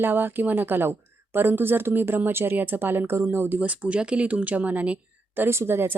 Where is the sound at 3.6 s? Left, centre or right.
Centre.